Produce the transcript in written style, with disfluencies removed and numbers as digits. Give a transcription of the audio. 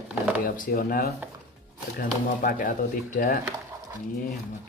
Nanti opsional, tergantung mau pakai atau tidak. Ini.